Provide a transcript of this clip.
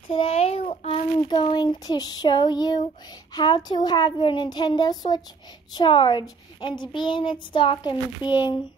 Today I'm going to show you how to have your Nintendo Switch charge and be in its dock and being.